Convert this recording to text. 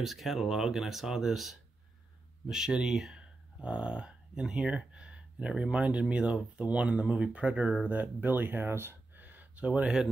Catalog, and I saw this machete in here, and it reminded me of the one in the movie Predator that Billy has. So I went ahead and